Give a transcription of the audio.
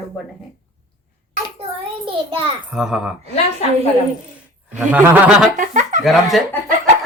બને હે. હા હા હા. લા, સાફ કરાવું. ગરમ છે.